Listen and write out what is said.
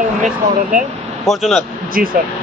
19 model है। Fortuner. जी sir.